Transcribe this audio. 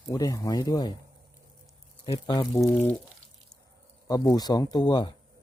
โอ้ได้หอยด้วย ได้ปลาบู ปลาบูสองตัว